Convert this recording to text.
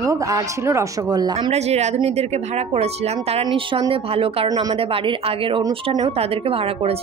আর ছিল রসগোল্লা। আমরা যে রাঁধুনিদেরকে ভাড়া করেছিলাম তারা নিঃসন্দেহে ভালো, কারণ আমাদের বাড়ির আগের অনুষ্ঠানেও তাদেরকে ভাড়া করেছিলাম।